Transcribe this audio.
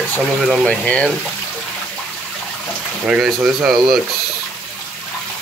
Some of it on my hand. Alright guys, so this is how it looks.